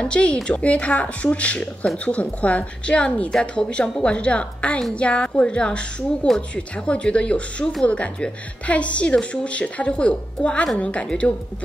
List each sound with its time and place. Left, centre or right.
0.0 s a woman's voice: left